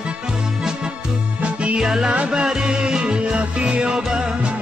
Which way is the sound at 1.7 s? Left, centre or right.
Centre.